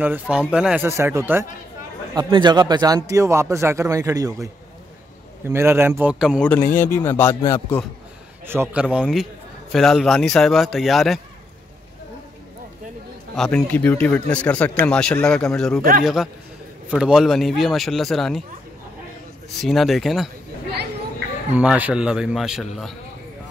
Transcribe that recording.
और फॉर्म पे ना ऐसा सेट होता है, अपनी जगह पहचानती है, वो वापस जाकर वहीं खड़ी हो गई कि मेरा रैंप वॉक का मूड नहीं है अभी, मैं बाद में आपको शौक करवाऊंगी। फ़िलहाल रानी साहिबा तैयार हैं, आप इनकी ब्यूटी विटनेस कर सकते हैं। माशाल्लाह का कमेंट ज़रूर करिएगा। फुटबॉल बनी हुई है माशाल्लाह से रानी, सीना देखें ना, माशाल्लाह भाई माशाल्लाह।